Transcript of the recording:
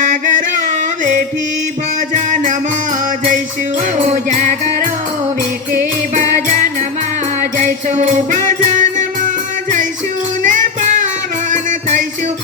જાગરો વેઠી ભજનમાં જઈશું. જાગરો વેઠી ભજનમાં જઈશું. ભજનમાં જઈશું ને પાવન થઈશું.